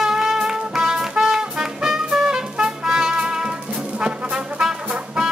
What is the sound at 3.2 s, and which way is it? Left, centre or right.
Brass instrument, centre.